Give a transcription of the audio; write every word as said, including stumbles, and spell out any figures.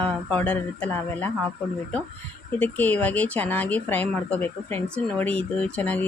Powder ಇರುತ್ತಲ್ಲ, ಅವೆಲ್ಲ ಹಾಕ್ಕೊಂಡ್ಬಿಟ್ಟು ಇದಕ್ಕೆ ಇವಾಗ ಚೆನ್ನಾಗಿ ಫ್ರೈ ಮಾಡ್ಕೋಬೇಕು ಫ್ರೆಂಡ್ಸ್. ನೋಡಿ, ಇದು ಚೆನ್ನಾಗಿ.